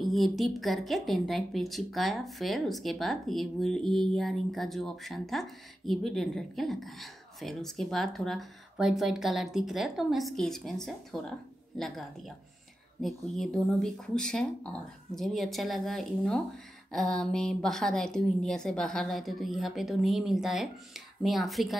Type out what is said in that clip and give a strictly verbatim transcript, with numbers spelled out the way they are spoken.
ये डिप करके डेंड्राइट पे चिपकाया। फिर उसके बाद ये ये इयरिंग का जो ऑप्शन था ये भी डेंड्राइट के लगाया। फिर उसके बाद थोड़ा white white colour दिख रहा है तो मैं स्केच पेन से थोड़ा लगा दिया। देखो ये दोनों भी खुश हैं और मुझे भी अच्छा लगा। You know मैं बाहर रहती हूँ, इंडिया से बाहर रहती हूँ, तो यहाँ पे तो नहीं मिलता है। मैं अफ्रीका।